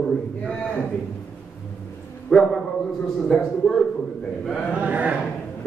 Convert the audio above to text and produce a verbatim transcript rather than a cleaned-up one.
For me. Well, my brothers and sisters, that's the word for today. Amen.